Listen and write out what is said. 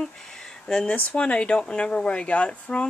And then this one, I don't remember where I got it from.